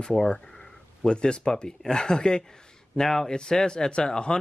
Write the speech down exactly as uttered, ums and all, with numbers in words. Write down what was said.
For with this puppy. Okay, now it says it's at a hundred.